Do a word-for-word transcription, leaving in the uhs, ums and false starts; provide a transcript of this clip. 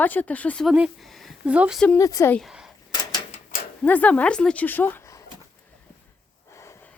Бачите, щось вони зовсім не цей. Не замерзли чи що?